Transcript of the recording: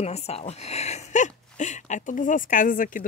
Na sala. Aí todas as casas aqui do